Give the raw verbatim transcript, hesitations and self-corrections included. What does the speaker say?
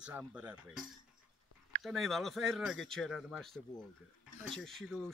Sempre arreto. Teneva la ferra che c'era rimasta poca, ma c'è uscito lo.